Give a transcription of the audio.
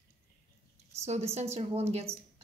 So the sensor won't get